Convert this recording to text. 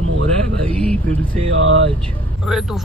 हो रहा है भाई फिर से आज। अबे।